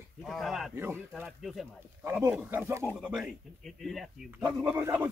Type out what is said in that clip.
Fica calado, Deus é mais. Cala a boca, cala sua boca também. Ele é aqui. Cala sua boca.